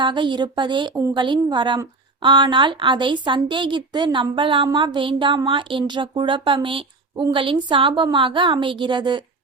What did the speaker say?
இருப்பதே உங்களின் வரம். ஆனால் அதை சந்தேகித்து நம்பலாமா வேண்டாமா என்ற குழப்பமே உங்களின் சாபமாக அமைகிறது.